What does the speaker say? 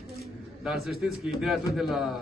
Dar să știți că ideea tot de la